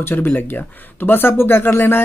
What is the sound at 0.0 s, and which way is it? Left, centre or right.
Speech, left.